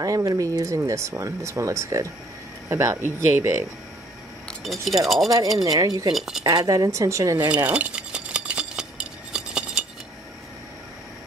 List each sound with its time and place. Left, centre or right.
0.0 s speech: right
2.7 s speech: right
4.8 s speech: centre
5.6 s speech: right
6.1 s speech: centre
6.4 s speech: right
7.5 s cutlery: centre